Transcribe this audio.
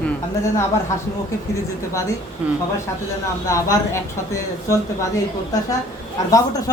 আমরা যেন আবার হাসি মুখে ফিরে যেতে পারি, সবার সাথে যেন আমরা আবার একসাথে চলতে পারি, এই প্রত্যাশা। আর বাবুটা।